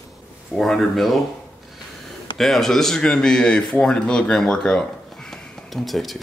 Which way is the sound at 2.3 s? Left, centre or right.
Centre.